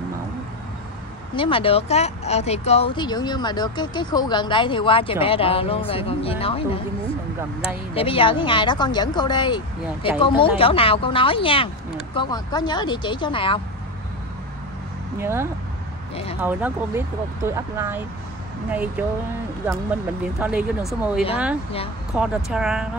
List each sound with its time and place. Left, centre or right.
1.3 s speech: centre
15.1 s speech: centre